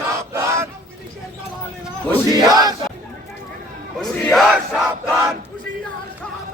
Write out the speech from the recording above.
হুশিয়ার, হুশিয়ার, সাবধান।